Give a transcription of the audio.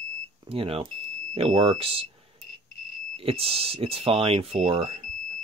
You know, it works. It's fine for.